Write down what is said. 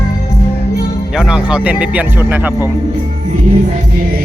เดี๋ยวน้องเขาเต้นไปเปลี่ยนชุดนะครับผม